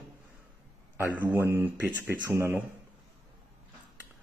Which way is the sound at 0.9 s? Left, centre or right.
Right.